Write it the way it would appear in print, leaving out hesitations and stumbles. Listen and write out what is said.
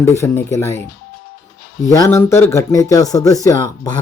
फाउंडेशनने केला आहे. यानंतर घटनेच्या सदस्या.